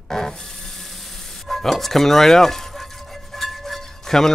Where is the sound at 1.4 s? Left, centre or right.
Centre.